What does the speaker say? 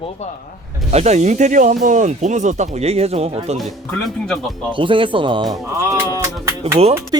아, 일단 인테리어 한번 보면서 딱 얘기해줘, 어떤지. 글램핑장 같다. 고생했어 나. 아, 이거 보여?